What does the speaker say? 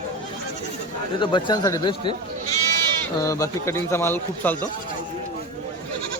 ते तर बच्चांसाठी बेस्ट आहे. बाकी कटिंगचा माल खूप चालतो.